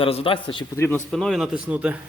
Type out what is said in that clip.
Зараз вдасться, чи потрібно спиною натиснути.